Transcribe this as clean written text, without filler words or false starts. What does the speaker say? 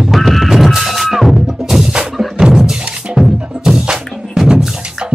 (no speech)